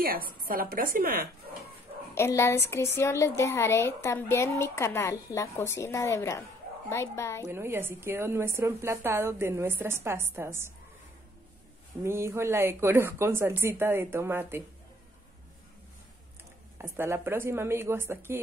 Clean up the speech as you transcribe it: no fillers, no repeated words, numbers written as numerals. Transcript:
Hasta la próxima. En la descripción les dejaré también mi canal, La Cocina de Bram. Bye bye. Bueno, y así quedó nuestro emplatado de nuestras pastas. Mi hijo la decoró con salsita de tomate. Hasta la próxima, amigos. Hasta aquí.